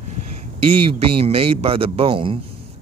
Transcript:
Eve being made by the bone.